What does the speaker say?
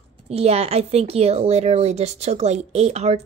Yeah, I think you literally just took like 8 hearts.